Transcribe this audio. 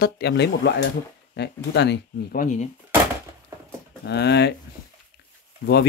Tất em lấy một loại ra thôi. Đấy, rút ra này, nhìn các bác nhìn nhé. Đấy. Vò.